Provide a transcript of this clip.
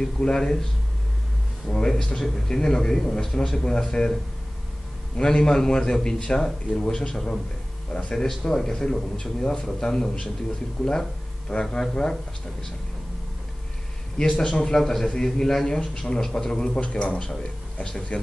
Circulares. Como ve, esto se, ¿entienden lo que digo? Esto no se puede hacer. Un animal muerde o pincha y el hueso se rompe. Para hacer esto hay que hacerlo con mucho cuidado, frotando en un sentido circular, rac, rac, rac, hasta que sale. Y estas son flautas de hace 10.000 años, que son los cuatro grupos que vamos a ver, a excepción.